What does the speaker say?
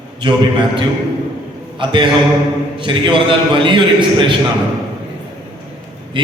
ജോബി മാത്യു. അദ്ദേഹം ശരിക്കും പറഞ്ഞാൽ വലിയൊരു ഇൻസ്പിറേഷനാണ്.